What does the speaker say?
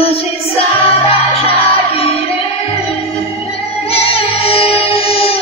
다시 사랑하기를.